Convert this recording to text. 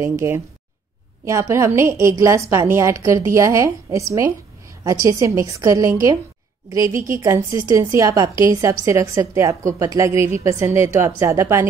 यहाँ पर हमने 1 ग्लास पानी ऐड कर दिया है, इसमें अच्छे से मिक्स कर लेंगे। ग्रेवी की कंसिस्टेंसी आप आपके हिसाब से रख सकते हैं। आपको पतला ग्रेवी पसंद है तो आप ज़्यादा पानी।